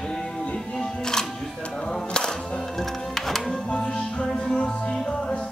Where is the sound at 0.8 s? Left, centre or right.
Centre.